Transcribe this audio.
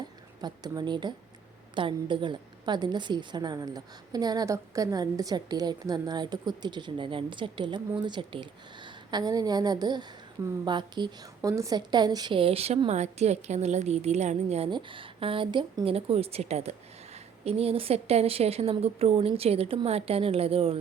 10 മണിയുടെ തണ്ടുകൾ, അപ്പോൾ അതിന്റെ സീസണാണല്ലോ. അപ്പോൾ ഞാനതൊക്കെ രണ്ട് ചട്ടിയിലായിട്ട് നന്നായിട്ട് കുത്തിയിട്ടിട്ടുണ്ടായിരുന്നു. രണ്ട് ചട്ടിയല്ല, മൂന്ന് ചട്ടിയിൽ. അങ്ങനെ ഞാനത് ബാക്കി ഒന്ന് സെറ്റായതിന് ശേഷം മാറ്റി വെക്കാമെന്നുള്ള രീതിയിലാണ് ഞാൻ ആദ്യം ഇങ്ങനെ കുഴിച്ചിട്ടത്. ഇനി ഒന്ന് സെറ്റായതിന് ശേഷം നമുക്ക് പ്രൂണിങ് ചെയ്തിട്ട് മാറ്റാനുള്ളതേ ഉള്ളൂ.